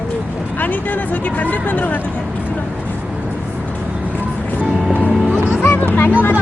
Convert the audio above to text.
아니잖아, 저기 반대편으로 가도 돼. 모두 새해 복 많이 받으세요.